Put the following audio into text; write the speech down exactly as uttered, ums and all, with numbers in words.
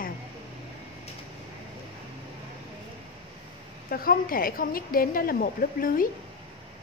Và không thể không nhắc đến đó là một lớp lưới.